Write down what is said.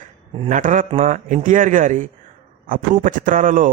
నటరత్న ఎన్టీఆర్ గారి అపురూప చిత్రాలలో.